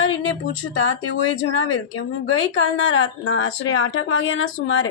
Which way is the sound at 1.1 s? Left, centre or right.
Left.